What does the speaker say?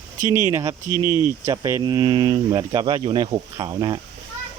ที่นี่นะครับที่นี่จะเป็น เหมือนกับว่าอยู่ในหุบเขานะฮะ